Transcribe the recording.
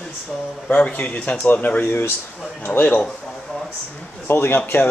Barbecue utensil I've never used, and a ladle. Holding up